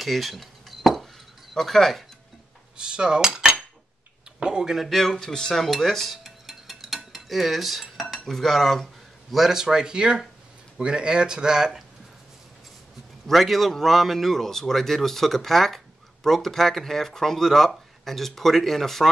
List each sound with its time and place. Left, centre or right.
0.0 s dishes: centre
1.5 s a man's voice: centre
2.8 s cutlery: centre
4.4 s speech: centre
4.8 s dishes: centre
7.2 s cutlery: centre
9.3 s speech: centre
13.3 s a man's voice: centre